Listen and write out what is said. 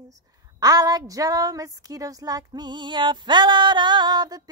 I like Jello, mosquitoes like me. I fell out of the